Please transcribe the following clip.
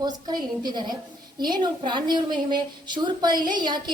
ಗೋಸ್ಕರ ಇಲ್ಲಿ ನಿಂತಿದ್ದಾರೆ. ಏನು ಪ್ರಾಣದೇವ್ರ ಮಹಿಮೆ ಶೂರ್ಪಾಲಿಲೇ ಯಾಕೆ?